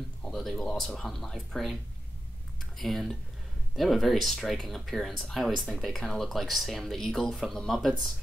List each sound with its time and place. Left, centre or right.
0.3 s speech: centre